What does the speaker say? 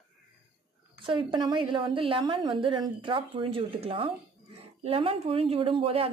So இப்போ நம்ம இதில் வந்து லெமன் வந்து 2 ட்ராப் புழிஞ்சு விட்டுக்கலாம். லெமன் புழிஞ்சு விடும்போதே அது